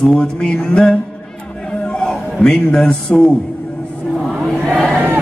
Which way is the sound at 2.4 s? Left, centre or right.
Centre.